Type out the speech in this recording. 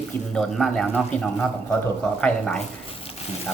กินโดนมาแล้วเนาะพี่น้องเนาะ ต้องขอโทษขออภัยหลายๆ นี่ครับ